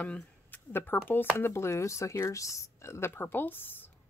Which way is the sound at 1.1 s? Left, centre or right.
Left.